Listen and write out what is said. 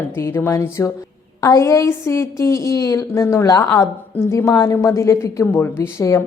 തീരുമാനിച്ചു. IICTEയിൽ നിന്നുള്ള അന്തിമാനുമതി ലഭിക്കുമ്പോൾ വിഷയം.